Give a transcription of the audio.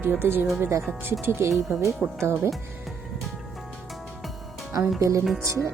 ভিডিওতে যেভাবে দেখাচ্ছি ঠিক এইভাবেই করতে হবে। আমি বেলে নিচ্ছি।